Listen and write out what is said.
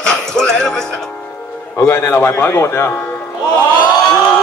Có lẽ là phải. Ok, đây là bài mới của mình nha.